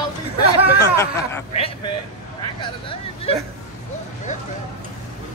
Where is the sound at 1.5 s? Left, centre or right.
Centre.